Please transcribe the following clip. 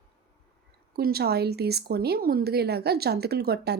కొంచెం ఆయిల్ తీసుకొని ముందుగా ఇలాగ జంతికలు గొట్టాన్ని.